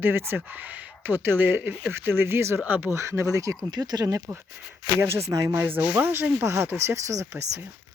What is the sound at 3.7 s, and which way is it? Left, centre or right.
Speech, right.